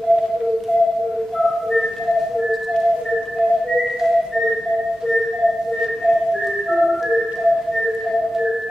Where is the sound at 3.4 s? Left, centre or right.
Centre.